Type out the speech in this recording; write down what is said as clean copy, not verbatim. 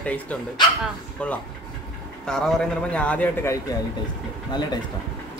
Taste ഉണ്ട്, കൊള്ളാം. തറ പറയുന്ന ഞാൻ ആദ്യമായിട്ട് കഴിക്കുക ഈ ടേസ്റ്റ്, നല്ല ടേസ്റ്റാണ്.